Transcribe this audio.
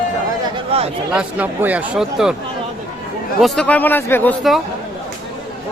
আচ্ছা, লাস্ট 90 আর 70। গোস্ত কয় মন আসবে গোস্ত?